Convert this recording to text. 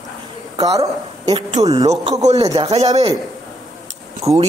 কারণ একটু লক্ষ্য করলে দেখা যাবে 20।